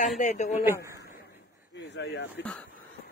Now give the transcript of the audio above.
Ande do ulang.